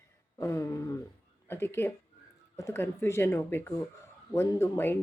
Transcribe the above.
ಅದಕ್ಕೆ ಒಂದು ಕನ್ಫ್ಯೂಷನ್ ಹೋಗಬೇಕು, ಒಂದು ಮೈಂಡ್.